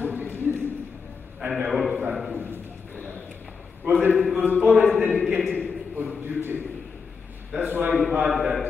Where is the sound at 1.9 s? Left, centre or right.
Right.